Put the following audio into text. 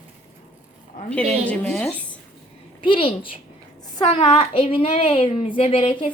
Pirincimiz. Pirinç. Sana, evine ve evimize bereket.